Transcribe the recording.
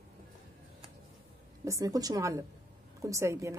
بس ما يكونش معلب، يكون سايب يعني.